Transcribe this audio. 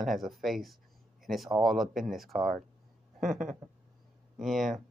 Has a face, and it's all up in this card. Yeah.